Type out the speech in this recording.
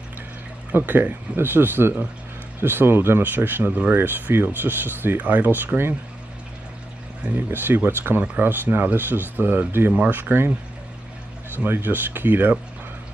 Okay, this is just a little demonstration of the various fields. This is the idle screen, and you can see what's coming across. Now this is the DMR screen. Somebody just keyed up.